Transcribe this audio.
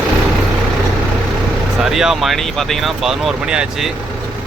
சரியாக மணி பார்த்தீங்கன்னா 11 மணி ஆச்சு.